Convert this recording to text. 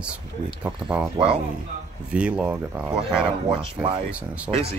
We talked about well, we vlog about go ahead and watch my busy.